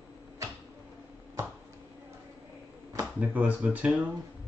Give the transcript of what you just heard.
Nicolas Batum.